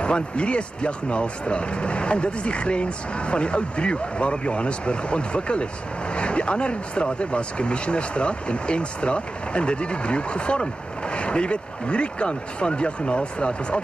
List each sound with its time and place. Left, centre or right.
0.0 s speech: left